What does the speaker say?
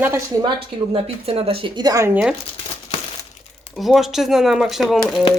Na te ślimaczki lub na pizzę nada się idealnie. Włoszczyzna na maksiową